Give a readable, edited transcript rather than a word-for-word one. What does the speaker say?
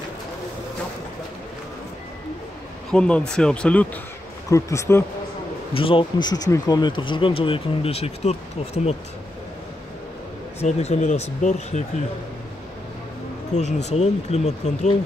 Honda Odyssey Absolute, көк түстө, 163 миң километр жүргөн, жылы 2005, 2.4 автомат. Задний камерасы бар, эки кожаный салон, климат контроль.